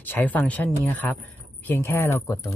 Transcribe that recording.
ใช้ฟังก์ชันนี้นะครับ เพียงแค่เรากดตรง